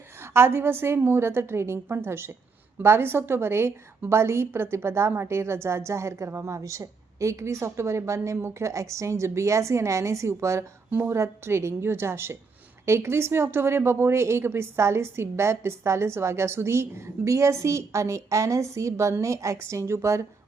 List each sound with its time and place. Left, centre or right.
0.2 s a woman's voice: right